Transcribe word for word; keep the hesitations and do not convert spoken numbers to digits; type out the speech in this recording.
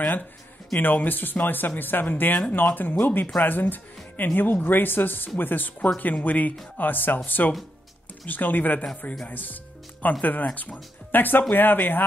Brand. You know, Mister Smelly seventy-seven, Dan Naughton will be present, and he will grace us with his quirky and witty uh, self. So I'm just gonna leave it at that for you guys. On to the next one. Next up, we have a